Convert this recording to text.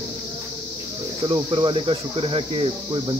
चलो, ऊपर वाले का शुक्र है कि कोई बंदे।